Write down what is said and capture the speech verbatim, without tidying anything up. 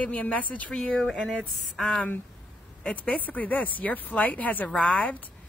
Gave me a message for you, and it's um, it's basically this. Your flight has arrived.